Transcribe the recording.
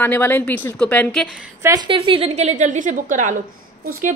आने वाला इन पीसेस को पहन के। फेस्टिव सीजन के लिए जल्दी से बुक करा लो। उसके।